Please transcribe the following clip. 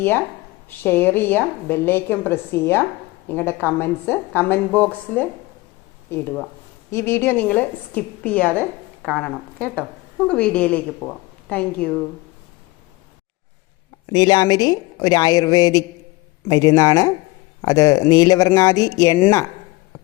ചെയ്യുക, ഷെയർ ചെയ്യുക, bell icon press ചെയ്യുക, നിങ്ങളുടെ കമൻസ് കമൻറ്റ് ബോക്സിൽ ഇടുക. ഈ വീഡിയോ നിങ്ങൾ സ്കിപ്പ് ചെയ്യാതെ കാണണം കേട്ടോ. നമുക്ക് വീഡിയോയിലേക്ക് പോവാം. Thank you. നീലാംബരി ഒരു ആയുർവേദിക് മരുന്നാണ്. അത് നീലഭൃംഗാദി എണ്ണ.